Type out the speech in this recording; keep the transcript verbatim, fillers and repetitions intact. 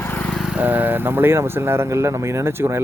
நம்மளையே நம்ம சில நேரங்களில் நம்ம நினச்சிக்கிறோம்.